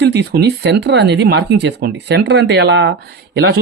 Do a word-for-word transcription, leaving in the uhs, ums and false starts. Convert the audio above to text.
తీసుకుని సెంటర్ అనేది మార్కింగ్ చేసుకోండి. సెంటర్ అంటే ఎలా? ఇలా.